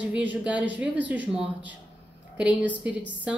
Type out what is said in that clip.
De vir julgar os vivos e os mortos. Creio no Espírito Santo.